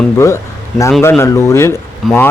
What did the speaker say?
முன்பு நங்கநல்லூரில் மா.